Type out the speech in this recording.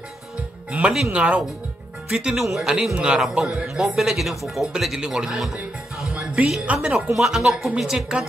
Mali ŋaraw fitininw ani ŋarabaw, n b'aw bɛɛ lajɛlen fo k'aw bɛɛ lajɛlen waleɲuman dɔn. Bi an bɛna kuma an ka comité.